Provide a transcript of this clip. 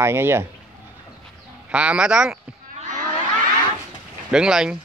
Nghe chưa? Hà Mã Tấn. Đứng lên.